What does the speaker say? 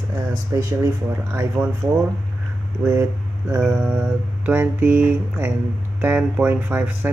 Especially for iPhone 4 with 20 and 10.5 cm.